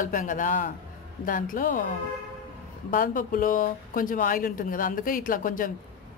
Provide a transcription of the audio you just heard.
కలిపాం కదా, దాంట్లో బాదం పప్పులో కొంచెం ఆయిల్ ఉంటుంది కదా, అందుకే ఇట్లా కొంచెం.